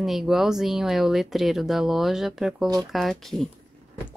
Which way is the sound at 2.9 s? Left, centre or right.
Centre.